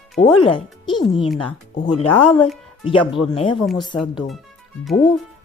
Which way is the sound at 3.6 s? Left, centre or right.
Centre.